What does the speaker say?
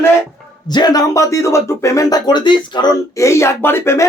যে নাম্বার দিয়ে দেবো একটু পেমেন্টটা করে দিস, কারণ এই একবারই পেমেন্ট।